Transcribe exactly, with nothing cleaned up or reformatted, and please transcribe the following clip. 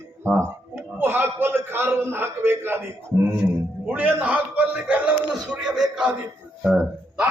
ಹಾ. ಉಪ್ಪು ಹಾಕುವಲ್ಲಿ ಖಾರವನ್ನು ಹಾಕಬೇಕಾದೀತು. ಹ್ಮ್. ಹುಳಿಯನ್ನು ಹಾಕುವಲ್ಲಿ ಬೆಲ್ಲವನ್ನು ಸುರಿಯಬೇಕಾದೀತು. ಹಾ.